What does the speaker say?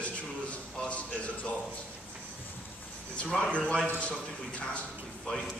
As true as us as adults. And throughout your life, it's something we constantly fight.